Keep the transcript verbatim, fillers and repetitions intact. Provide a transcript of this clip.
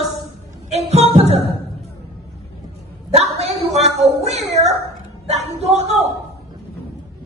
Incompetent. That way you are aware that you don't know.